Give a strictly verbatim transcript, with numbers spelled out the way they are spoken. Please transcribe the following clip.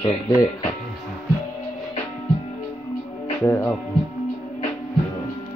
Bek kha. Se up.